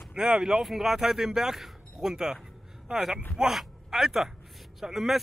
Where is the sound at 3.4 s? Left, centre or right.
Centre.